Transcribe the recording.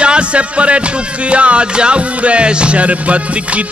से पर टुक आ जाऊ रे शरबत की।